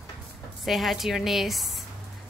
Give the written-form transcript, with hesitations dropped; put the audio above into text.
Say hi to your niece.